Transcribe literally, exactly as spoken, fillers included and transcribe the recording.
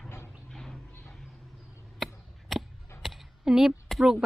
อันนี้ปลูก